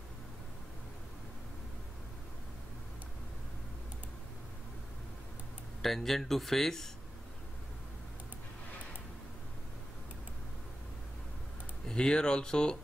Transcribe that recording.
Tangent to face. Here also